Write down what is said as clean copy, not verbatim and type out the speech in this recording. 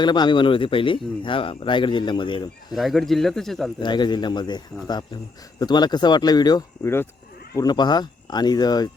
पण आम्ही बनवली होती पहिली ह्या रायगड जिल्ह्यामध्ये एकदम. रायगड जिल्ह्यातच हे चालतं. रायगड जिल्ह्यामध्ये. आता आपल्या तर तुम्हाला कसं वाटलं व्हिडिओ? व्हिडिओ पूर्ण पहा आणि.